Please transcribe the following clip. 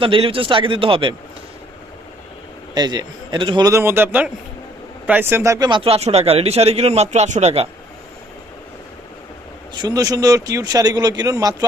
Delivery চার্জটা আগে দিতে হবে। এই যে এটা হচ্ছে হলুদের মধ্যে আপনার প্রাইস সেম থাকবে মাত্র 800 টাকা। রেডি শাড়ি কিনুন মাত্র 800 টাকা। সুন্দর সুন্দর কিউট শাড়িগুলো কিনুন মাত্র।